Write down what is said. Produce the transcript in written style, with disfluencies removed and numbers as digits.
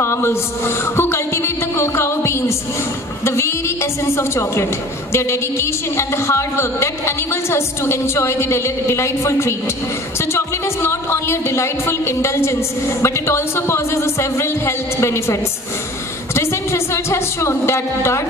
Farmers who cultivate the cacao beans, the very essence of chocolate. Their dedication and the hard work that enables us to enjoy the delightful treat. So chocolate is not only a delightful indulgence, but it also poses several health benefits. Recent research has shown that dark